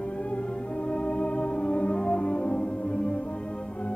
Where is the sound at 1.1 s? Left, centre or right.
Left.